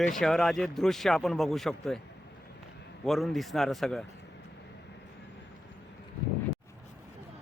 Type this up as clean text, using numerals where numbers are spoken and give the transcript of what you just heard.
शहराचे दृश्य आपण बघू शकतोय, वरून दिसणारं सगळं.